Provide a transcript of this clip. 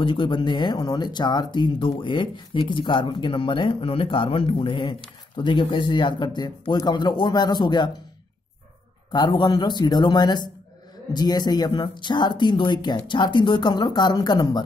जी कोई बंदे हैं, उन्होंने 4 3 2 1, ये किसी कार्बन के नंबर हैं, उन्होंने कार्बन ढूंढे हैं। तो देखिए कैसे याद करते हैं। ओ का मतलब ओ माइनस हो गया, कार्बो का मतलब COO minus, G ऐसे ही अपना। 4 3 2 1 क्या है, 4 3 2 1 का मतलब कार्बन का नंबर।